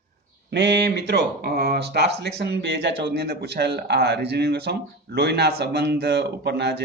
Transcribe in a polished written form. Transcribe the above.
ને મિત્રો, staff selection 2014ની અંદર પૂછાયેલ આ રિઝનિંગ સમ, લોહીના સંબંધ ઉપરના જે.